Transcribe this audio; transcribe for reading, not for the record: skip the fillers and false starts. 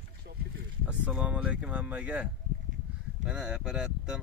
Assalomu alaykum hammaga. Mana apparatdan.